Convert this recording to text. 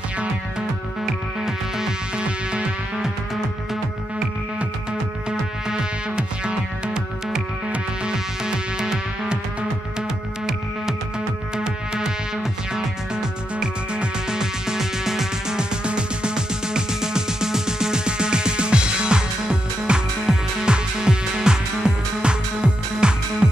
(no speech)